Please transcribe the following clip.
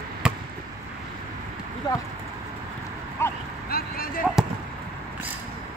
Bir daha. Mert geldi.